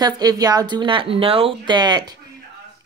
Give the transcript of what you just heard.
Because if y'all do not know that